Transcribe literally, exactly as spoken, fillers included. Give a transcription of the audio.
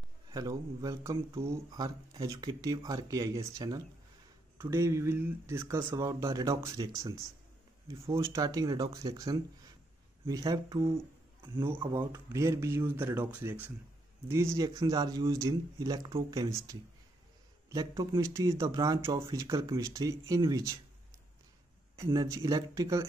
Hello, welcome to our educative R K I S channel. Today we will discuss about the redox reactions. Before starting redox reaction, we have to know about where we use the redox reaction. These reactions are used in electrochemistry. Electrochemistry is the branch of physical chemistry in which energy, electrical